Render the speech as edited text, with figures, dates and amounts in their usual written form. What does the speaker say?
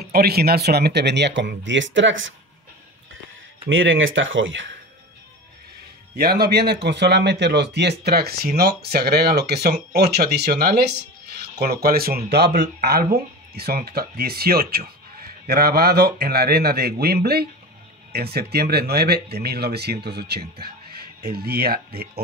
Original solamente venía con 10 tracks. Miren esta joya. Ya no viene con solamente los 10 tracks, sino se agregan lo que son 8 adicionales, con lo cual es un double álbum y son 18. Grabado en la arena de Wembley en septiembre 9 de 1980, el día de hoy.